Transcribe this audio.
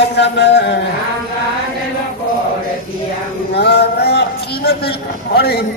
Name. Nganga sine bil maring.